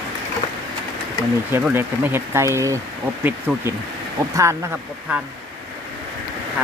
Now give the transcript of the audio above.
วันนี้เชฟโรเล็กจะไม่เห็ดไก่อบปิดสู้กิน อบทานนะครับ อบทาน